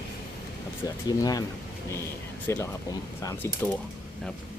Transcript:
ครับเสือทีมงานครับนี่เสร็จแล้วครับผม30ตัวนะครับ